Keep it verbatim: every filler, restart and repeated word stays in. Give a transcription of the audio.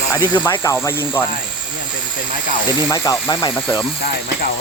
อันนี้คือไม้เก่ามายิงก่อน ใช่อันนี้มันเป็นเป็นไม้เก่า เดี๋ยวมีไม้เก่าไม้ใหม่มาเสริม ใช่ไม้เก่า